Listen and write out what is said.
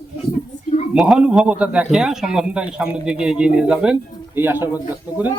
মহানুভবতা দেখে সংগঠনটাকে সামনের দিকে এগিয়ে নিয়ে যাবেন, এই আশাবাদ ব্যক্ত করে।